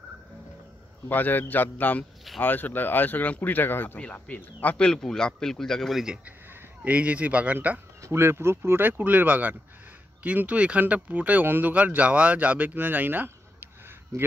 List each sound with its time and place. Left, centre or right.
1.0 s speech: left
4.7 s speech: centre
6.5 s speech: right
8.0 s speech: right